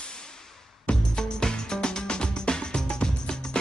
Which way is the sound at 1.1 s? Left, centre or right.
Centre.